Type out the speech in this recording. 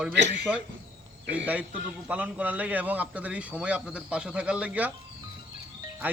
গর্বের বিষয় এই দায়িত্বটুকু পালন করার লেগে এবং আপনাদের এই সময় আপনাদের পাশে থাকার লেগে।